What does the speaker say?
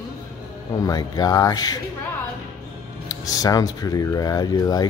Oh my gosh. Pretty rad. Sounds pretty rad. You like